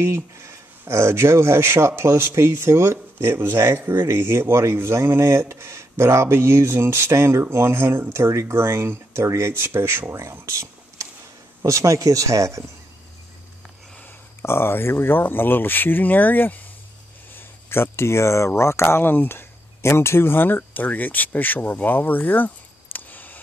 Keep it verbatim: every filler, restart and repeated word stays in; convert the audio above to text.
Uh, Joe has shot plus P through it. It was accurate. He hit what he was aiming at. But I'll be using standard one hundred thirty grain thirty-eight special rounds. Let's make this happen. Uh, here we are at my little shooting area. Got the uh, Rock Island M two hundred thirty-eight special revolver here.